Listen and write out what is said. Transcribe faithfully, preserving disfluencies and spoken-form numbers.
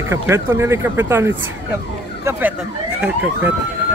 Kapetan ili kapetanica? Kapetan. Kapetan.